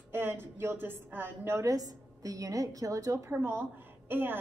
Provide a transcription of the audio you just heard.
And you'll just notice the unit, kilojoule per mole, and